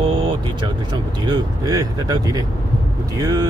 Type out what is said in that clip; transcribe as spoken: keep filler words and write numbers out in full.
Tí chờ tôi xong của tí nữa, ê, đã đâu tí này, của tí.